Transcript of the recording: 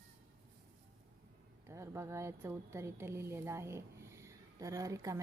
तर बघा, याचं उत्तर इथं लिहिलेलं आहे. तर रिकाम्या.